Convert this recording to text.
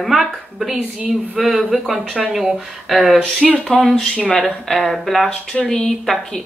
MAC Breezy w wykończeniu Sheertone Shimmer Blush, czyli taki